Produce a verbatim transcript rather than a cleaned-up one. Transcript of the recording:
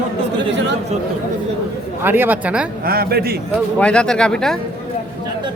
Area বাচ্চা না? হ্যাঁ, বেটি। কয় দাঁতের গাভীটা?